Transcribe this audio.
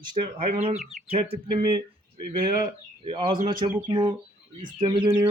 İşte hayvanın tertipli mi veya ağzına çabuk mu, üste mi dönüyor?